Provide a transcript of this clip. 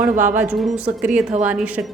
વાવાઝોડું સક્રિય થવાની શક્યતા.